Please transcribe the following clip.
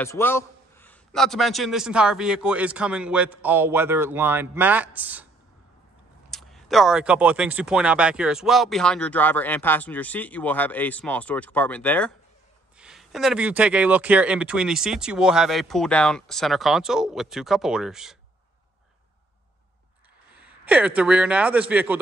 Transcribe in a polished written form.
As well. Not to mention, this entire vehicle is coming with all-weather lined mats. There are a couple of things to point out back here as well. Behind your driver and passenger seat, you will have a small storage compartment there. And then if you take a look here in between these seats, you will have a pull-down center console with two cup holders. Here at the rear now, this vehicle